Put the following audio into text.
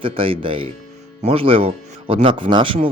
Та ідеї. Можливо. Однак в нашому